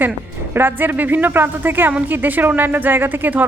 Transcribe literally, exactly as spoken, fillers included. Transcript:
রাজ্যের বিভিন্ন প্রান্ত থেকে, এমনকি দেশের অন্যান্য জায়গা থেকে। ধর্ম।